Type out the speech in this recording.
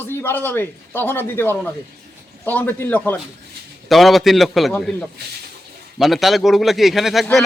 বাড়া যাবে তখন আর দিতে পারবো না ফের। তখন ফের 3 লক্ষ লাগবে। তখন আবার 3 লক্ষ লাগবে। তখন 3 লক্ষ। মানে তাহলে গরুগুলো কি এখানে থাকবে?